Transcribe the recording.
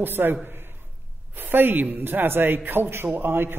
Also famed as a cultural icon.